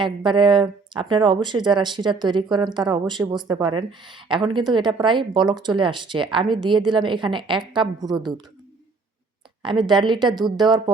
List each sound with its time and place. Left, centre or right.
0.0 s speech: centre
9.6 s speech: centre